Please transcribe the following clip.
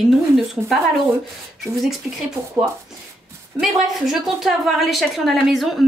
Et non, ils ne seront pas malheureux. Je vous expliquerai pourquoi. Mais bref, je compte avoir les Shetland à la maison.